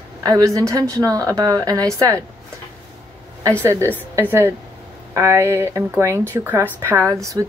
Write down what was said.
I was intentional about, and I said this, I said, I am going to cross paths with